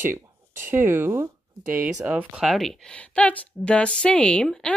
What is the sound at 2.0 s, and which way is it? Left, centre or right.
Speech, right.